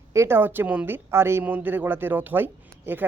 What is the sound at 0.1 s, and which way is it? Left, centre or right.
Speech, right.